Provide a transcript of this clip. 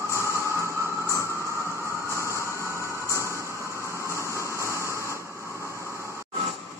(no speech)